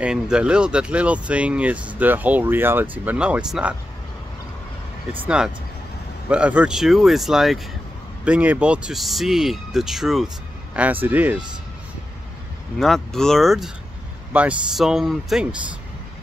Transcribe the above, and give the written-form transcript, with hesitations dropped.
And that little thing is the whole reality. But no, it's not. It's not. But a virtue is like being able to see the truth as it is, not blurred by some things.